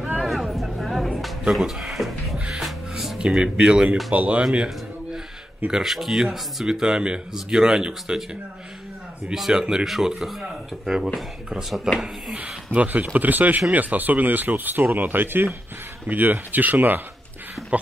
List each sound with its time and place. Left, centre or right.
0.2 s music: centre
1.5 s drawer open or close: centre
2.3 s music: centre
2.9 s music: centre
3.2 s speech: centre
4.1 s speech: right
5.7 s speech: centre
9.3 s speech: centre
11.9 s speech: centre
12.7 s speech: right